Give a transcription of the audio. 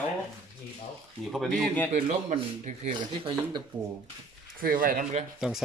หนีบเอา หนีบเข้าไปก็อยู่เงี้ย ปืนล้มมันถือๆ กันที่เขายิงตะปูซื้อไว้นำเด้อ ต้อง